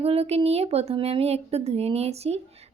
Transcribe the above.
এগুলোকে নিয়ে প্রথমে আমি একটু ধুয়ে নিয়েছি।